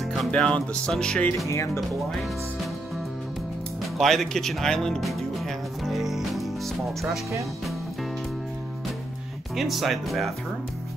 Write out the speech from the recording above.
Come down, the sunshade and the blinds. By the kitchen island, we do have a small trash can. Inside the bathroom,